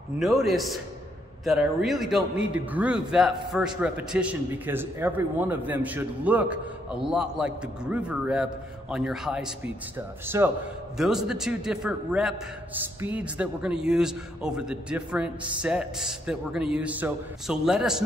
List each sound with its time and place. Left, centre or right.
0.2 s a man's voice: centre